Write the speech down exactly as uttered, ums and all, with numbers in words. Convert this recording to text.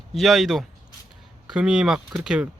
이 아이도 금이 막 그렇게.